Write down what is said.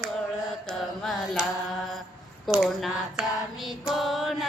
ओळख मला. कोणाचा मी कोण.